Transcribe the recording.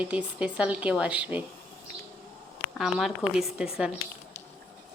Special কেউ আসবে, আমার খুব স্পেশাল।